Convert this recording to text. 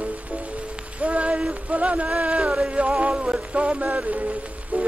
Graceful and airy, always so merry.